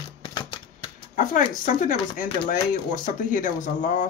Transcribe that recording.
I feel like something that was in delay or something here that was a loss.